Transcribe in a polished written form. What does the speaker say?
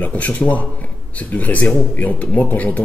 La conscience noire. C'est le degré zéro. Et moi, quand j'entends